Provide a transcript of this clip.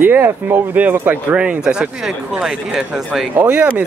Yeah, from over there it looks like brains. That's actually a cool idea, because like... Oh yeah, I mean,